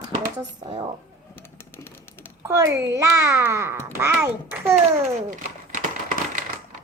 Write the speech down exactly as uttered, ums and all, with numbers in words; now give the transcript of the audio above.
가려졌어요. 콜라, 마이크.